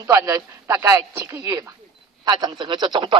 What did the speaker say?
断了大概几个月嘛，它整个就中断。